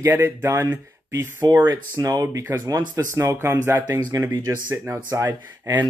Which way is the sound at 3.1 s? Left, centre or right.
Right.